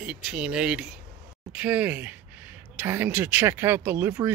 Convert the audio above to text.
1880. Okay, time to check out the livery